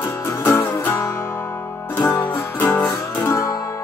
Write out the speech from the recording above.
(no speech)